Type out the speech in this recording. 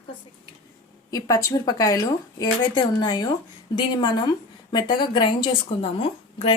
ఈ పచ్చిమిరపకాయలు ఏవైతే ఉన్నాయో దీన్ని మనం మెత్తగా గ్రైండ్ చేసుకుందాము.